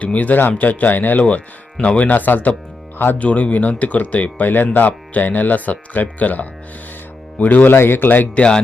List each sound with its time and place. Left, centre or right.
0.0 s speech: left
1.8 s speech: left
3.2 s speech: left
7.8 s speech: left
8.4 s speech: left